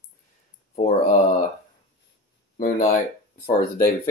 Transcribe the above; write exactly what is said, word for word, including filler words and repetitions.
for uh, Moon Knight as far as the David.